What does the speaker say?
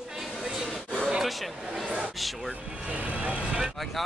Cushion. Short.